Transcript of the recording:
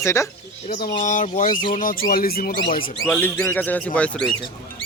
সেটা? এটা তোমার বয়স ধরো না 44 দিন মতো বয়স এটা। 44 দিনের কাছাকাছি বয়স রয়েছে।